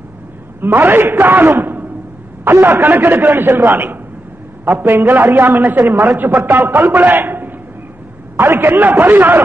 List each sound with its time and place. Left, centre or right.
0.6 s a man's voice: right